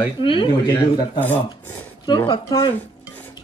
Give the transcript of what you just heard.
Nhưng mà chơi chủ tịch thôi phải không? Chủ tịch thôi.